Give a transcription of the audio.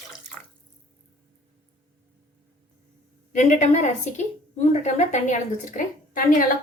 2 tumbler அரிசிக்கு 3 tumbler தண்ணி அளந்து வச்சுருக்கிறேன். தண்ணி நல்லா